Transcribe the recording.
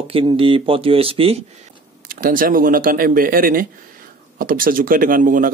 Di port USB, dan saya menggunakan MBR ini, atau bisa juga dengan menggunakan